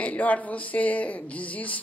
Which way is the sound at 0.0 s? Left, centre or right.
Left.